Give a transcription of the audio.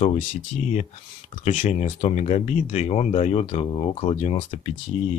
Сети, подключение 100 мегабит, и он дает около 95.